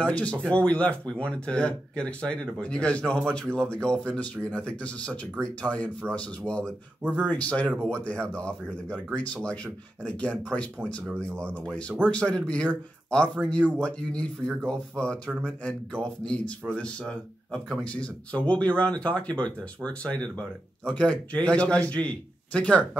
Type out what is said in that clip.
Before we left, we wanted to get excited about this. And you guys know how much we love the golf industry, and I think this is such a great tie-in for us as well, that we're very excited about what they have to offer here. They've got a great selection, and again, price points of everything along the way. So we're excited to be here, offering you what you need for your golf tournament and golf needs for this upcoming season. So we'll be around to talk to you about this. We're excited about it. Okay. JWG. Thanks, guys. Take care.